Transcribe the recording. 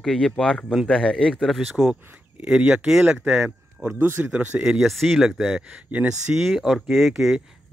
कि ये पार्क बनता है, एक तरफ इसको एरिया के लगता है और दूसरी तरफ से एरिया सी लगता है, यानी सी और के के।